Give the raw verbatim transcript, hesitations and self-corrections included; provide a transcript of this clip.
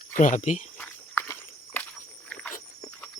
Grabe.